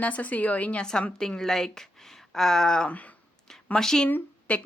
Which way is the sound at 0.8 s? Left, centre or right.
Centre.